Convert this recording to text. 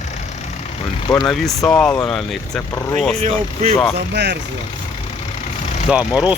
Вон понавісало на них, це просто жах. Замерзло. Да, мороз.